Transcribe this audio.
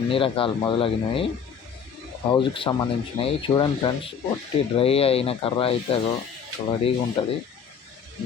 అన్ని రకాలు మొదలగినవి హౌస్కి సంబంధించినవి. చూడండి ఫ్రెండ్స్, ఒట్టి డ్రై అయిన కర్ర అయితే రెడీగా ఉంటుంది.